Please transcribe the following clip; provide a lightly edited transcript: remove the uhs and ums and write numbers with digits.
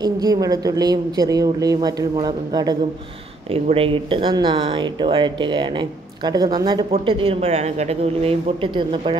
ഇഞ്ചിയും വെളുത്തുള്ളിയും ചെറിയ ഉള്ളിയും വറ്റൽമുളകും കടുകും കൂടെ ഇട്ട് നന്നായിട്ട് വഴറ്റുകയാണ്. കടുക് നന്നായിട്ട് പൊട്ടി തീരുമ്പോഴാണ്, കടുക് ഉലുവയും പൊട്ടി തീർന്നപ്പോഴാണ്.